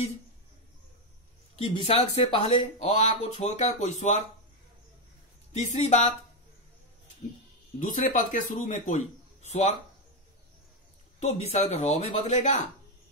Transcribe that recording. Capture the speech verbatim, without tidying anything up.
कि विसर्ग से पहले अ आ को छोड़कर कोई स्वर। तीसरी बात, दूसरे पद के शुरू में कोई स्वर, तो विसर्ग र में बदलेगा।